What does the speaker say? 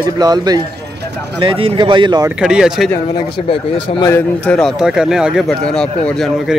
जी बिलाल भाई ले जी, इनके भाई ये लॉट खड़ी है, अच्छे जानवर हैं, किसी भाई को ये समझ उनसे राब्ता कर लें। आगे बढ़ते हैं और आपको और जानवर के।